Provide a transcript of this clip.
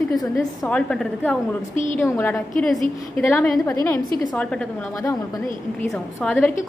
MCQs வந்து solve பண்ணுறதுக்கு அவங்களோட ஸ்பீடு, அவங்களோட அக்யூரசி இதெல்லாமே வந்து பார்த்தீங்கன்னா எம்சிக்யூ சால்வ் பண்ணுறது மூலமாக தான் அவங்களுக்கு வந்து இன்க்ரீஸ் ஆகும். ஸோ அது வரைக்கும்.